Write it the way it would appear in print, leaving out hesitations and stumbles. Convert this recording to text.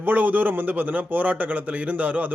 எவ்வளவு தூரம் வந்து பார்த்தீங்கன்னா போராட்ட களத்தில் இருந்தாரோ அது.